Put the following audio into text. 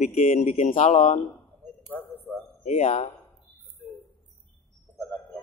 Bikin salon. Itu bagus, Bang. Iya. Itu bukan.